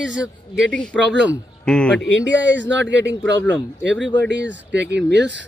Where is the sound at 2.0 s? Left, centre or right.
Left.